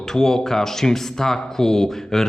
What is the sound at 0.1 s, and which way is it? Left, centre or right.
Speech, centre.